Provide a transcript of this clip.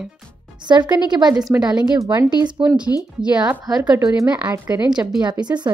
सर्व करने के बाद इसमें डालेंगे 1 टीस्पून घी। ये आप हर कटोरे में ऐड करें जब भी आप इसे सर्व।